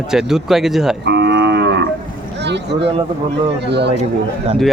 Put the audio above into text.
আচ্ছা, দুধ কয় কেজি হয়? গরুওয়ালা তো বললো 2-2.5 কেজি। দুই।